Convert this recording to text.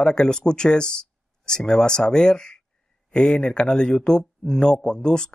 Para que lo escuches, si me vas a ver en el canal de YouTube, no conduzcas.